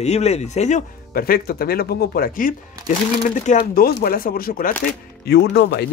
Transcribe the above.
Increíble diseño. Perfecto, también lo pongo por aquí. Ya simplemente quedan dos, voilà sabor chocolate y uno vainilla.